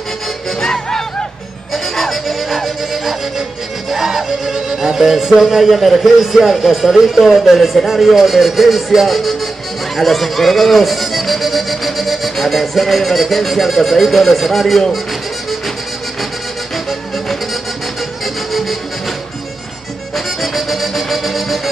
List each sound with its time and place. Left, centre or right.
0.6 s music: centre
1.7 s music: centre
9.9 s speech: centre
18.2 s music: centre
20.5 s music: centre